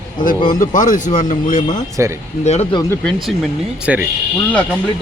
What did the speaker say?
அதை இப்போ வந்து பாரதி சிவாண்ணன் மூலியமா இந்த இடத்த வந்து பென்சிங் பண்ணி ஃபுல்லாக கம்ப்ளீட்டாக.